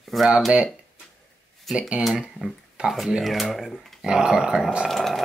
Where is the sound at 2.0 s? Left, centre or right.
Centre.